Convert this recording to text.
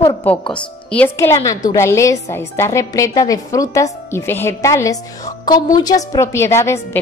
Por pocos, y es que la naturaleza está repleta de frutas y vegetales con muchas propiedades.